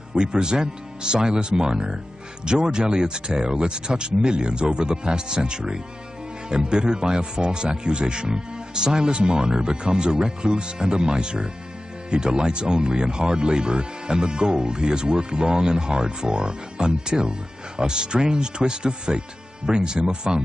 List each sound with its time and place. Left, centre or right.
0.1 s speech: right